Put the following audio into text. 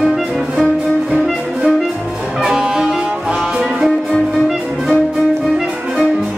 (no speech)